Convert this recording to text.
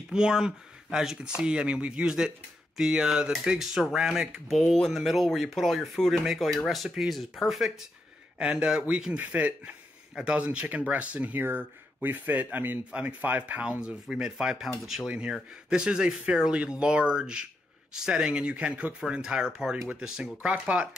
Warm. As you can see, I mean, we've used it. The big ceramic bowl in the middle where you put all your food and make all your recipes is perfect. And we can fit a dozen chicken breasts in here. We fit, I mean, I think 5 pounds of, we made 5 pounds of chili in here. This is a fairly large setting, and you can cook for an entire party with this single crock pot.